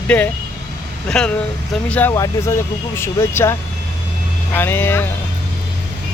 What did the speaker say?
Birthday आहे. तर समीक्षा, वाढदिवसाच्या खूप खूप शुभेच्छा आणि.